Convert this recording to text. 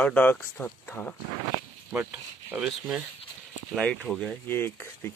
Dark था but अब इसमें लाइट हो गया है। ये एक।